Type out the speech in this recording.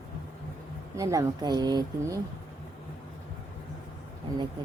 എന്നിട്ട് നമുക്ക് അതിലേക്ക് ഇനി അതിലേക്ക്.